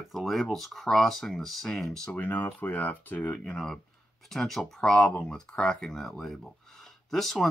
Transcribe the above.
If the label's crossing the seam, so we know if we have to, you know, a potential problem with cracking that label. This one.